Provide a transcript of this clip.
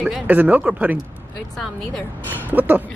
Is it milk or pudding? It's neither. What the?